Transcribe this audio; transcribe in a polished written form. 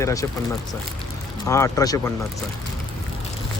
1350चा आहे. हा 1850चा आहे.